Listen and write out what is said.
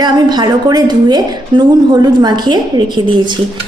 আমি ভালো করে ধুয়ে নুন হলুদ মাখিয়ে রেখে দিয়েছি।